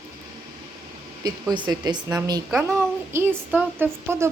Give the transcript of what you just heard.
Підписуйтесь на мій канал і ставте вподобайки.